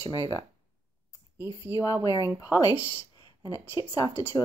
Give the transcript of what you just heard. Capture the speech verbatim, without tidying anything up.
Remover. If you are wearing polish and it chips after two